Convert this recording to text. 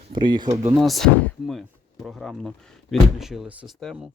Приїхав до нас, ми програмно відключили систему.